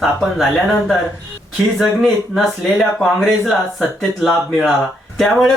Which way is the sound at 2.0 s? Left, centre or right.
Centre.